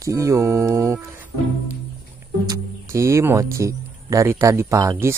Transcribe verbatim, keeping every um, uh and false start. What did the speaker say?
Iyo. Ci Mochi, dari tadi pagi.